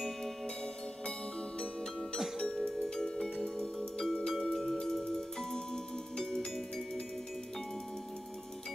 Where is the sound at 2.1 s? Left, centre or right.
Centre.